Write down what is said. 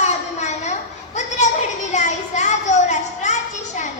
अभिमान, पुत्र घडविला ऐसा जो राष्ट्राची शान.